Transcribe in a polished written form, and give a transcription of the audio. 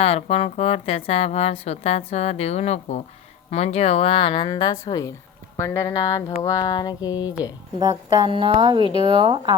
अर्पण कर, त्याचा भार स्वतःच देऊ नको, म्हणजे अवघा आनंदच होईल. पंढरीनाथ भगवान की जय. भक्तांनो, व्हिडिओ.